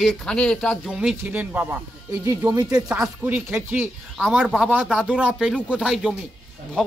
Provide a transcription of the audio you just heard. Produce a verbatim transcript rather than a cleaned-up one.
এখানে এটা জমি ছিলেন বাবা, এই যে জমিতে চাষ করি খেছি, আমার বাবা দাদুরা পেলু কোথায় জমি?